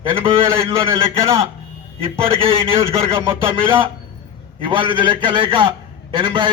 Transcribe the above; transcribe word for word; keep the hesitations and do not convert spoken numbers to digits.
ఎనభై వేల ఇండ్లు అనే లెక్కన ఇప్పటికే ఈ నియోజకవర్గం మొత్తం మీద ఇవాళ ఇది లెక్క లేక ఎనభై.